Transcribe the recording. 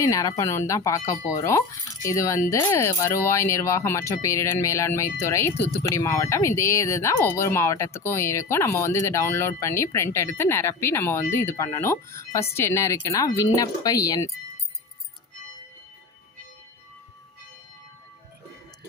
நிரப்பணும்னு தான் பார்க்க போகிறோம். இது வந்து வருவாய் நிர்வாகம் மற்றும் பேரிடர் மேலாண்மை துறை, தூத்துக்குடி மாவட்டம். இதே இதுதான் ஒவ்வொரு மாவட்டத்துக்கும் இருக்கும். நம்ம வந்து இதை டவுன்லோட் பண்ணி பிரிண்ட் எடுத்து நிரப்பி நம்ம வந்து இது பண்ணணும். ஃபஸ்ட்டு என்ன இருக்குன்னா விண்ணப்ப எண்.